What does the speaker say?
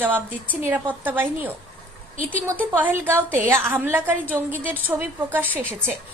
জবাব দিচ্ছে নিরাপত্তা বাহিনীও। ইতিমধ্যে পহেলগাঁওতে হামলাকারী জঙ্গিদের ছবি প্রকাশ্যে এসেছে।